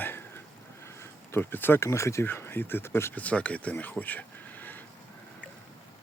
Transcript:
То в підсак не хотів йти, тепер з підсака йти не хоче.